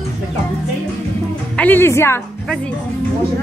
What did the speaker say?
Allez Lysia, vas-y.